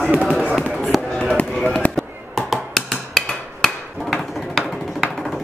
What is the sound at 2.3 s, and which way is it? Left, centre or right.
Finger snapping, centre.